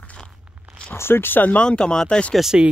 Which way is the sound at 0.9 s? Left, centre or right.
Left.